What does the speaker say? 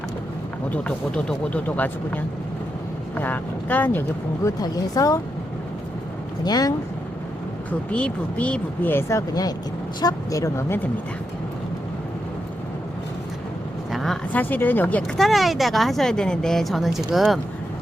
오도독 오도독 오도독 아주 그냥 약간 여기 봉긋하게 해서 그냥 부비 부비 부비해서 그냥 이렇게 첩 내려놓으면 됩니다. 자, 사실은 여기 크다라에다가 하셔야 되는데 저는 지금